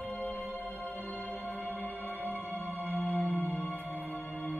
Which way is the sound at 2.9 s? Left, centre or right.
Left.